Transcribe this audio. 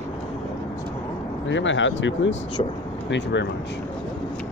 Can I get my hat too, please? Sure. Thank you very much.